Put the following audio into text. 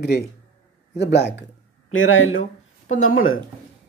Grey, ഇത് black. Clear ആയല്ലോ? അപ്പം നമ്മൾ